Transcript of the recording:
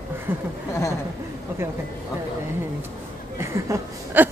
Okay.